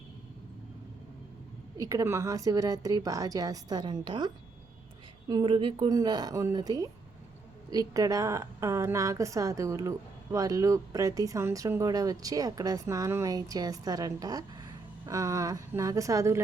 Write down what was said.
ఇక్కడ మహాశివరాత్రి బాగా చేస్తారంట. మృగికుండ ఉన్నది. ఇక్కడ నాగసాధువులు వాళ్ళు ప్రతి సంవత్సరం కూడా వచ్చి అక్కడ స్నానం అయి చేస్తారంట. నాగసాధువులు.